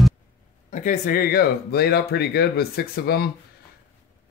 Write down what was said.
Okay, so here you go. Laid out pretty good with 6 of them.